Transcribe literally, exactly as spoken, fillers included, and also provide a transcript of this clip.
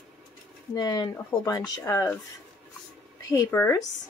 And then a whole bunch of papers.